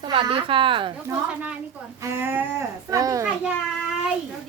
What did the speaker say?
สวัสดีค่ะ เดี๋ยวโฆษณานี่ก่อน เออ สวัสดีค่ะยาย